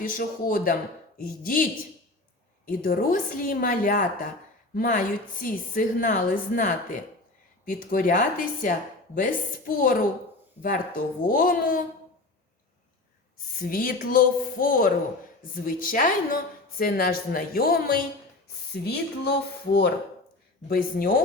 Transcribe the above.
Пішоходам йдіть. І дорослі, і малята мають ці сигнали знати, підкорятися без спору вартовому світлофору. Звичайно, це наш знайомий світлофор. Без нього.